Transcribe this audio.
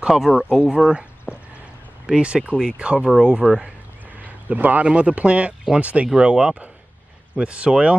Basically cover over the bottom of the plant once they grow up with soil.